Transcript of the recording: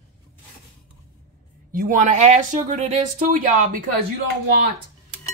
You want to add sugar to this too, y'all, because you don't want